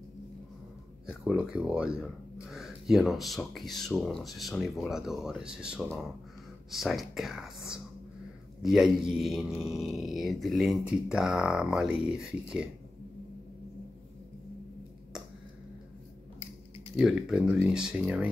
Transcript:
È quello che vogliono. Io non so chi sono, se sono i voladori, se sono salcazzo, gli alieni, delle entità malefiche. Io riprendo gli insegnamenti.